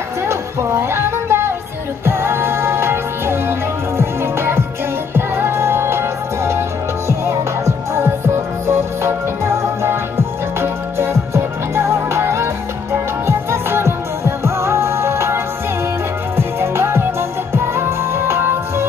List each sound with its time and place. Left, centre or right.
0.3 s music: right